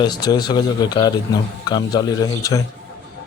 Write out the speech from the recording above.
જોઈ શકો છો કે આ રીતનું કામ ચાલી રહ્યું છે.